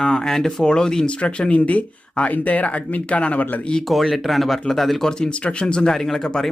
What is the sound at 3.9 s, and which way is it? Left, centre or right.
Speech, centre.